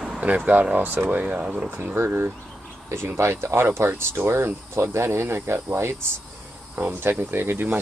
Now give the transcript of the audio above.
And I've got also a little converter that you can buy at the auto parts store and plug that in. I got lights. Technically, I could do my